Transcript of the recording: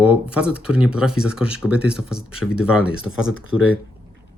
Bo facet, który nie potrafi zaskoczyć kobiety, jest to facet przewidywalny. Jest to facet, który